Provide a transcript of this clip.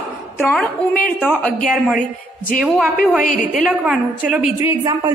3 ઉમેરતો 11 મળે. જેવું આપ્યું હોય એ રીતે લખવાનું. ચલો, બીજું એક્ઝામ્પલ.